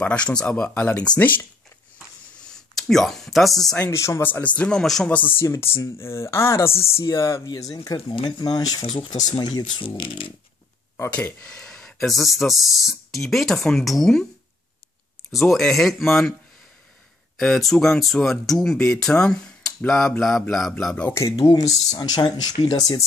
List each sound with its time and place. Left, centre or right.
0.0 s speech: centre
2.3 s a sound: centre
3.9 s speech: left
4.2 s speech: left
5.4 s speech: left
8.1 s speech: left
11.3 s speech: centre
15.5 s speech: centre
17.4 s speech: centre
21.1 s speech: left